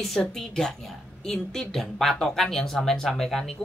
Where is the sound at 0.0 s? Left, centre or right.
Centre.